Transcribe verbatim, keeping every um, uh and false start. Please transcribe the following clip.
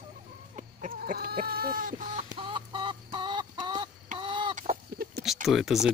Что это за